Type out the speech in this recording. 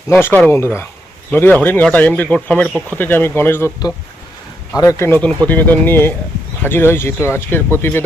নমস্কার বন্ধুরা, Nadia Haringhata MD goat ফার্মের পক্ষ থেকে আমি গণেশ দত্ত আরও একটি নতুন প্রতিবেদন নিয়ে হাজির হয়েছি। তো আজকের প্রতিবেদন।